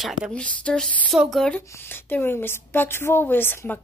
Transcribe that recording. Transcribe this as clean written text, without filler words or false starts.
Try them. They're so good. They're really respectful with my.